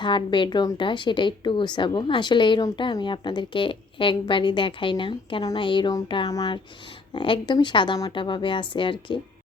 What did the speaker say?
Third বেডরুমটা সেটা একটু গুছাবো। আসলে এই রুমটা আমি আপনাদেরকে একবারই দেখাই না, কেননা এই রুমটা আমার একদমই সাদামাটাভাবে আছে আর কি।